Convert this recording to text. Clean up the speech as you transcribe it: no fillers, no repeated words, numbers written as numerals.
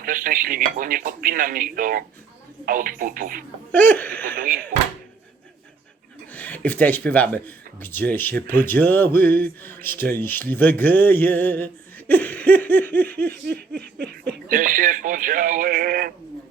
Szczęśliwi, bo nie podpinam ich do outputów, tylko do inputów. I wtedy śpiewamy: Gdzie się podziały szczęśliwe geje? Gdzie się podziały?